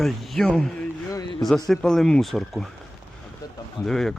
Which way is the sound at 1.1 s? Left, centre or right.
Centre.